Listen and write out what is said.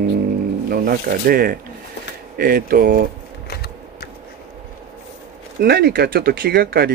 の中で、何かちょっと気がかり。